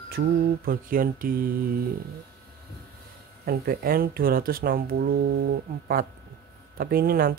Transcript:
Bagian di NPN 264. Tapi ini nanti.